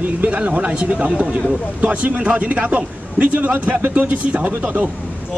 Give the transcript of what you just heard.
你欲按怎予咱心，你共阮讲一下。大新闻头前你共我讲，你这欲讲听欲讲这40号欲蹛佗？